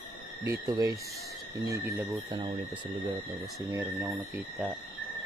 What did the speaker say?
Dito guys, kinikilabutan ako dito sa lugar to kasi meron akong nakita.